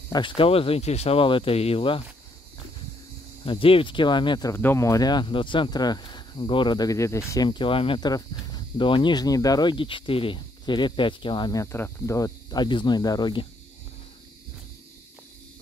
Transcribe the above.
Так что, кого заинтересовала эта вилла, 9 километров до моря, до центра города где-то 7 километров, до нижней дороги 4-5 километров, до объездной дороги.